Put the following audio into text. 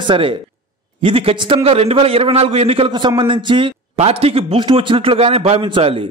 సరే. ఇది ఖచ్చితంగా 2024 ఎన్నికలకు సంబంధించి పార్టీకి బూస్ట్ వచ్చినట్లుగానే భావించాలి.